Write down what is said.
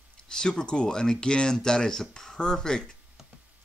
Super cool. And again, that is a perfect